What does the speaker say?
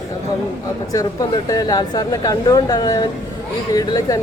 അപ്പം ചെറുപ്പം തൊട്ട് ലാൽ സാറിനെ കണ്ടുകൊണ്ടാണ് അവൻ ഈ ഫീൽഡിലേക്ക് തന്നെ.